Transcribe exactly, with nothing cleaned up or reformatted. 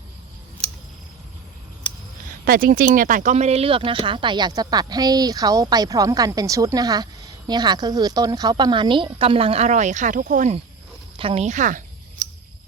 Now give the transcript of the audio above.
แต่จริงๆเนี่ยต่ายก็ไม่ได้เลือกนะคะ แต่อยากจะตัดให้เขาไปพร้อมกันเป็นชุดนะคะ เนี่ยค่ะก็คือต้นเขาประมาณนี้กำลังอร่อยค่ะทุกคน ทางนี้ค่ะ